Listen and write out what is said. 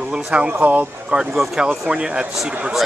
A little town called Garden Grove, California at the Cedarbrook.